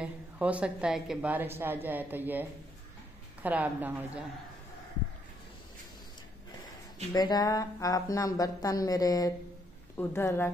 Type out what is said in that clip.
हो सकता है कि बारिश आ जाए तो ये ख़राब ना हो जाए। बेटा आप ना बर्तन मेरे उधर रख।